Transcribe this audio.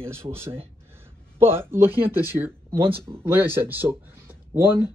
As we'll say. But looking at this here, once, like I said, so 1,